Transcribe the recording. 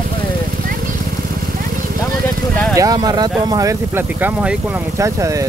Estamos de chulada. Ya más rato vamos a ver si platicamos ahí con la muchacha de